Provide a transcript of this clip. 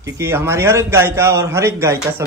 क्योंकि हमारी हर एक गाय का और हर एक गाय का।